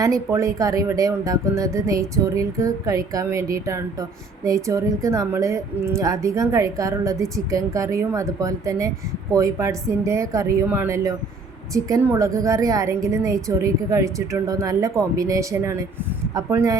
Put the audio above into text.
ഞാനിപ്പോൾ ഈ കറി ഇവിടെ ഉണ്ടാക്കുന്നത് നെയ്ച്ചോറിലേക്ക് കഴിക്കാൻ വേണ്ടിയിട്ടാണ് കേട്ടോ. നെയ്ച്ചോറിലേക്ക് നമ്മൾ അധികം കഴിക്കാറുള്ളത് ചിക്കൻ കറിയും അതുപോലെ തന്നെ കോഴി പാർട്സിന്റെ കറിയുമാണല്ലോ. ചിക്കൻ മുളക് കറി ആരെങ്കിലും നെയ്ച്ചോറിലേക്ക് കഴിച്ചിട്ടുണ്ടോ? നല്ല കോമ്പിനേഷനാണ്. അപ്പോൾ ഞാൻ.